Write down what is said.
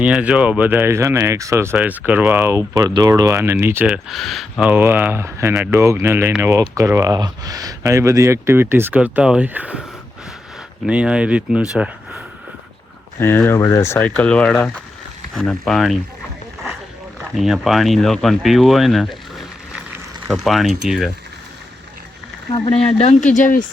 અહીંયા જો બધા છે ને એક્સરસાઇઝ કરવા, ઉપર દોડવા અને નીચે આવવા, એના ડોગને લઈને વોક કરવા, આ બધી એક્ટિવિટીઝ કરતા હોય ને. અહીંયા એ રીતનું છે. અહીંયા જો બધા સાયકલવાળા અને પાણી. અહીંયા પાણી લોકોને પીવું હોય ને તો પાણી પીવે. આપણે અહીંયા ડંકી જેવી.